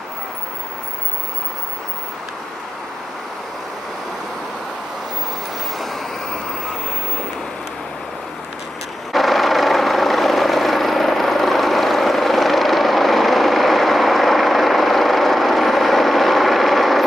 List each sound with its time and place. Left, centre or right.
9.1 s vehicle: centre